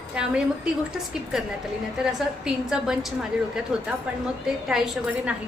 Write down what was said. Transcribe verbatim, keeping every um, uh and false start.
त्यामुळे मग ती गोष्ट स्किप करण्यात आली. नाहीतर असा तीनचा बंच माझ्या डोक्यात होता, पण मग ते त्या हिशोबाने नाही.